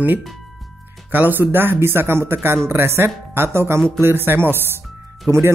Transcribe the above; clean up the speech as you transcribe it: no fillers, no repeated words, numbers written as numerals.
Menit. Kalau sudah bisa kamu tekan reset atau kamu clear CMOS. Kemudian